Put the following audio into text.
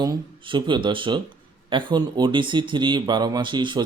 সুপ্রিয় দর্শক, এখন ওডিসি 3 12 মাসি।